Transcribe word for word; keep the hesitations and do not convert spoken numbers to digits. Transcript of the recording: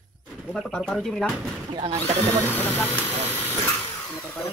Bukan to paro-paro gym nila. Ang ang ang.